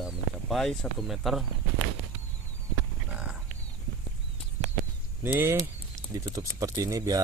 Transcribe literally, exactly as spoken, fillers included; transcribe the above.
Mencapai satu meter. Nah, ini ditutup seperti ini biar.